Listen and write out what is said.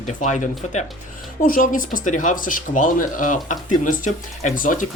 DeFi до NFT. У жовтні спостерігався шквал активності Exotic.